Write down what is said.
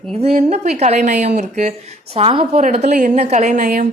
இது என்ன போய் கலைநயம் இருக்கு? சாக போகிற இடத்துல என்ன கலைநயம்?